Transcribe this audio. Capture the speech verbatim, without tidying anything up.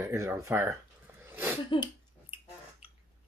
Is on fire.